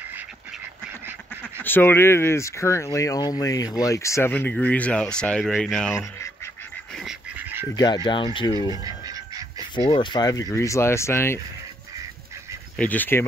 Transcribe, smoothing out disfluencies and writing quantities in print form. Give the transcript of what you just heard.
So it is currently only like 7 degrees outside right now. It got down to 4 or 5 degrees last night. It just came